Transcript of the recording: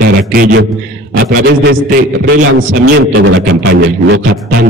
Aquello a través de este relanzamiento de la campaña Loja Tan.